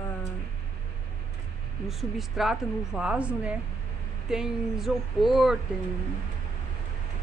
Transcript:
No substrato, no vaso, né? Tem isopor, tem.